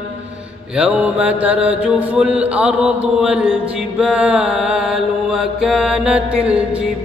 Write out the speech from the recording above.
يوم ترجف الأرض والجبال وكانت الجبال.